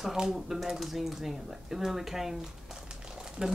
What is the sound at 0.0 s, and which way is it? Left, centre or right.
Speech, centre.